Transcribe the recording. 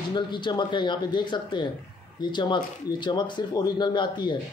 Original की चमक है, यहाँ पे देख सकते हैं ये चमक सिर्फ ओरिजिनल में आती है।